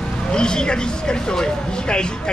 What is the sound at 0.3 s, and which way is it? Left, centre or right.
Speech, centre.